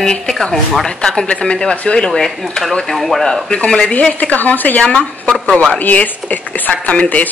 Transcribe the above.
En este cajón ahora está completamente vacío y les voy a mostrar lo que tengo guardado. Y como les dije, este cajón se llama Por Probar y es exactamente eso.